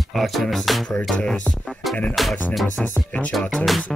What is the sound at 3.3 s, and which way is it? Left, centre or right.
Speech, centre.